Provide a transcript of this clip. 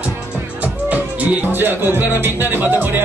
じゃあここからみんなでまた盛り上